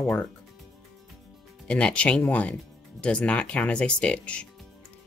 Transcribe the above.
Work. And that chain 1 does not count as a stitch.